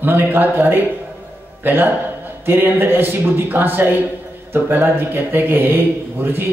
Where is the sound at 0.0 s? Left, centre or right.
Right.